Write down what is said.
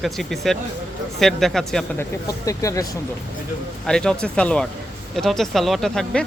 Three পিসের set দেখাচ্ছি আপনাদেরকে, প্রত্যেকটা ড্রেস সুন্দর। আর এটা হচ্ছে সালোয়ার, এটা হচ্ছে সালোয়ারটা থাকবে।